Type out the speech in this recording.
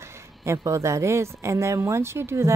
info that is. And then once you do that,